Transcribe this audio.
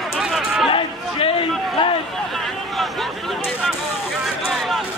Left, Shane, left!